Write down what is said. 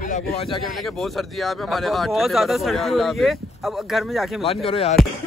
आपको वहाँ जाके मिलेंगे, बहुत सर्दी है यहाँ पे हमारे हाथ बहुत ज्यादा सर्दी हो रही है, अब घर में जाके बंद करो यार।